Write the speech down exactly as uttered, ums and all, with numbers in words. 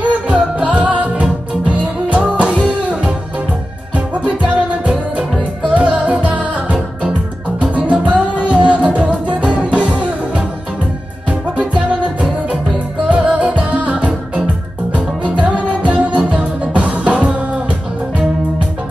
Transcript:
The clock, didn't know you. We'll be jamming until the break of dawn. See nobody ever told you that you. We'll be jamming until the break of dawn. We'll be jamming and jamming and jamming until the morning.